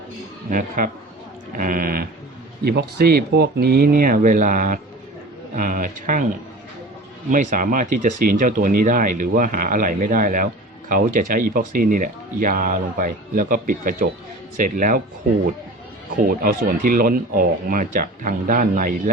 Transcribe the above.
นะครับ อีพ็อกซี่พวกนี้เนี่ยเวลา ช่าง ไม่สามารถที่จะซีลเจ้าตัวนี้ได้ หรือว่าหาอะไรไม่ได้แล้ว เขาจะใช้อีพ็อกซี่นี่แหละยาลงไปแล้วก็ปิดกระจก เสร็จแล้วขูดเอาส่วนที่ล้นออกมาจากทางด้านใน